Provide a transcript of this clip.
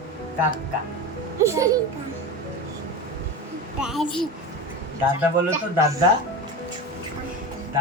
কাকা। দাদা বলো তো, দাদা।